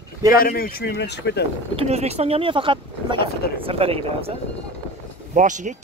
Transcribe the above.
2,5 ming, 3000 bilan chiqib ketadi. Butun O'zbekistongami yo faqat nimaga? Sirdaryoga. Sirdaryoga beramiz. Boshiga.